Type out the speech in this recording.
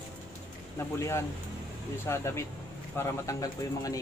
Nabulihan yung sa damit para matanggal po yung mga.